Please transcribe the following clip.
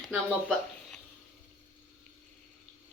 ನಮ್ಮಪ್ಪ.